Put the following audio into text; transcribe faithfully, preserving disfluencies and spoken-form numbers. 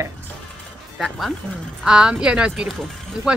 That one. Mm. Um, yeah, no, it's beautiful. It's worth